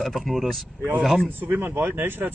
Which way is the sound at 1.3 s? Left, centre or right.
Right.